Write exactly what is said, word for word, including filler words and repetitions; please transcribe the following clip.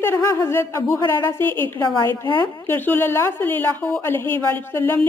तरह हज़रत अबू हुरैरा से एक रवायत है कि रसूलुल्लाह सल्लल्लाहु अलैहि वसल्लम।